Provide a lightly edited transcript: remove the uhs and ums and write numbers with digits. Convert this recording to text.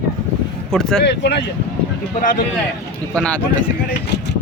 पुढचं? ती पण आदत. ही पण आदत.